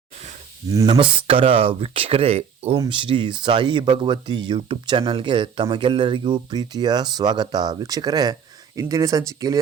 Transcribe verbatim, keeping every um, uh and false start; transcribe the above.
ನಮಸ್ಕಾರ ವೀಕ್ಷಕರೇ, ಓಂ ಶ್ರೀ ಸಾಯಿ ಭಗವತಿ ಯೂಟ್ಯೂಬ್ ಚಾನಲ್ಗೆ ತಮಗೆಲ್ಲರಿಗೂ ಪ್ರೀತಿಯ ಸ್ವಾಗತ. ವೀಕ್ಷಕರೇ, ಇಂದಿನ ಸಂಚಿಕೆಯಲ್ಲಿ.